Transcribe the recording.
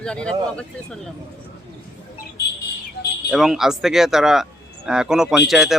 জানি না, তোমার কাছ থেকে শুনলাম। এবং আজ থেকে তারা কোনো পঞ্চায়েতে।